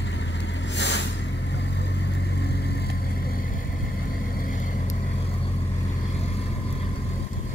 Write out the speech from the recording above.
(no speech)